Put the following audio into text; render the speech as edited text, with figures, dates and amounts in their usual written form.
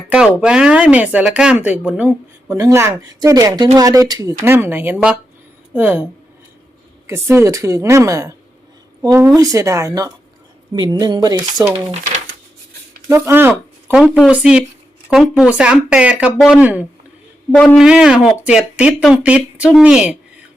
59ไปแม่สารคามถือบนทั้งบนทั้งล่างเจ๊แดงถึงว่าได้ถือกนำน่ะเห็นบ่ เออ ก็ซื้อถือกนำอ่ะ โอ้ยเสียดายเนาะ บินหนึ่งบ่ได้ส่ง ลบอ้าวของปู10ของปู38ค่ะบน บน5 6 7ติดต้องติดซุมนี่